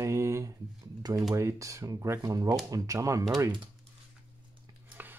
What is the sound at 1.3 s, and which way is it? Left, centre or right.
Speech, right.